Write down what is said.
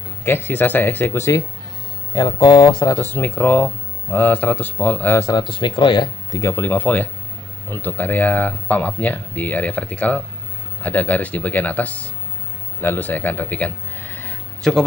Oke, sisa saya eksekusi elko 100 mikro, 100 volt, 100 mikro ya, 35 volt ya. Untuk area pump up-nya di area vertikal ada garis di bagian atas, lalu saya akan rapikan. Cukup.